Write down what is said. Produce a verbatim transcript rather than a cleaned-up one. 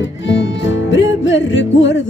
Breve recuerdo.